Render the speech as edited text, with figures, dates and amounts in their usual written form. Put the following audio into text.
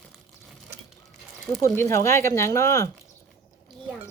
อยู่พุ่นกินข้าวง่ายกับหยังเนาะ เยี่ยม.